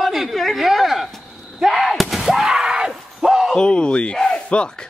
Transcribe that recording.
Yeah! Dad! Dad! Holy fuck.